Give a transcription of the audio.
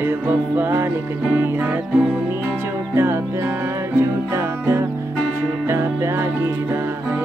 वफा निकली है। तू नी झूठा प्यार, झूठा प्यार, झूठा प्यार कीता।